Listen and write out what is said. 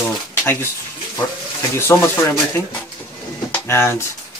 Thank you so much for everything and.